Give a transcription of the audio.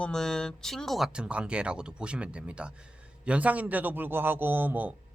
조금은 친구 같은 관계라고도 보시면 됩니다. 연상인데도 불구하고 뭐.